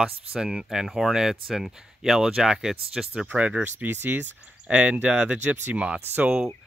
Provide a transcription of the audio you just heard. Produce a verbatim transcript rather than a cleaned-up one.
Wasps and, and hornets and yellow jackets, just their predator species, and uh, the gypsy moth. So.